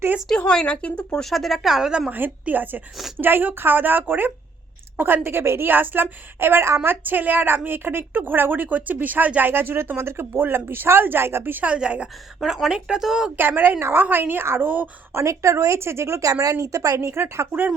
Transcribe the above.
Tasty হয় না, কিন্তু প্রসাদের একটা আলাদা মাহাত্ম্য আছে। যাই হোক, খাওয়া দাওয়া করে ওখান থেকে বেরিয়ে আসলাম। এবার আমার ছেলে আর আমি এখানে একটু ঘোরাঘুরি করছি। বিশাল জায়গা জুড়ে, তোমাদেরকে বললাম বিশাল জায়গা, বিশাল জায়গা, মানে অনেকটা তো ক্যামেরায় নেওয়া হয়নি, আরও অনেকটা রয়েছে যেগুলো ক্যামেরায় নিতে পারিনি। এখানে ঠাকুরের।